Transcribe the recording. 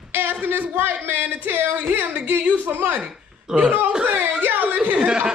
Asking this white man to tell him to give you some money. You know what I'm saying? Y'all in here.